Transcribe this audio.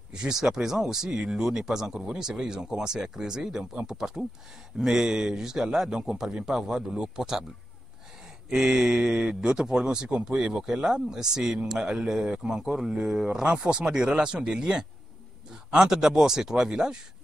Jusqu'à présent aussi, l'eau n'est pas encore venue. C'est vrai, ils ont commencé à creuser un peu partout, mais jusqu'à là, donc on ne parvient pas à avoir de l'eau potable. Et d'autres problèmes aussi qu'on peut évoquer là, c'est encore le renforcement des relations, des liens entre d'abord ces trois villages.